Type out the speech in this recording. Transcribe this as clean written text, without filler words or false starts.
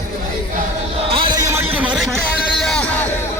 ആരെയും അട്ടിമറിക്കാനല്ല.